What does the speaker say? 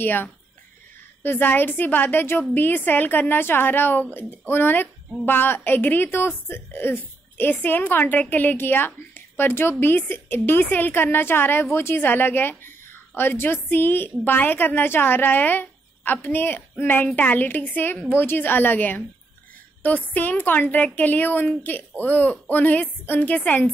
किया। तो जाहिर सी बात है, जो बी सेल करना चाह रहा हो, उन्होंने एग्री तो सेम कॉन्ट्रैक्ट के लिए किया, पर जो B D cell करना चाह रहा है वो चीज़ अलग है और जो सी बाय करना चाह रहा है अपने मेंटालिटी से वो चीज़ अलग है। तो सेम कॉन्ट्रैक्ट के लिए उनके सेंस।